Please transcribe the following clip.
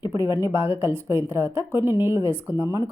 ఇప్పుడు ఇవన్నీ బాగా కలిసిపోయిన తర్వాత కొన్ని నీళ్లు వేసుకుందాం. మనకు.